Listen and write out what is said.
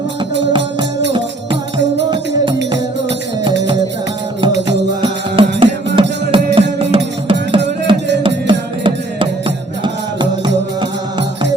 માંડવરો લેરો, માંડવરો દેવી લેરો રે, ચાલો જોવા. ચાલો જોવા.